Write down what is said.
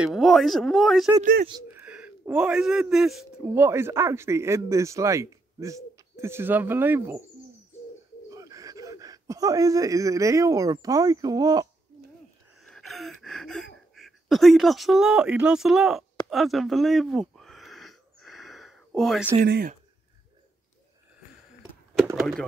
What is in this? What is in this? What is actually in this lake? This is unbelievable. What is it? Is it an eel or a pike or what? He lost a lot. He lost a lot. That's unbelievable. What is in here? Right, guys.